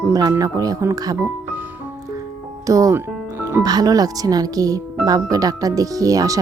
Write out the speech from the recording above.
রান্না করে এখন খাবো। তো ভালো লাগছে না আর কি। বাবুকে ডাক্তার দেখিয়ে আসার।